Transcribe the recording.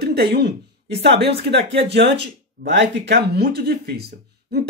31 e sabemos que daqui adiante vai ficar muito difícil.